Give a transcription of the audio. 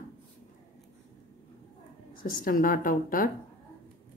System dot out dot.